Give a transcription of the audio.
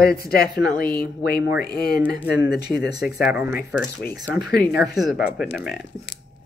But it's definitely way more in than the two that sticks out on my first week. So I'm pretty nervous about putting them in.